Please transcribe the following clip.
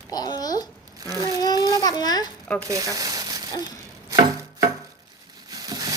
แบบนี้มันไม่ดับนะ โอเคครับ